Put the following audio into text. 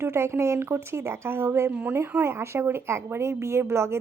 ভিডিওটা এখানে এন্ড করছি, দেখা হবে মনে হয় আশা করি একবারেই বিয়ের ব্লগে।